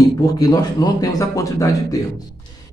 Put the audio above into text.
Porque nós não temos a quantidade de termos.